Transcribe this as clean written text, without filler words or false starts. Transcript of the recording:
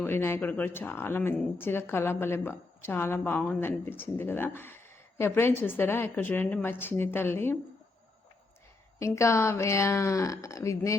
వినాయకుడు కూడా చాలా మంచిగా కళ భలే చాలా బాగుంది అనిపించింది కదా. ఎప్పుడైనా చూసారా? ఇక్కడ చూడండి మా చిన్ని తల్లి. ఇంకా విఘ్నేశ్వర.